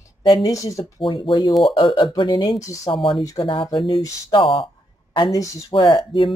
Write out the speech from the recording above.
Then this is the point where you're bringing into someone who's going to have a new start. And this is where the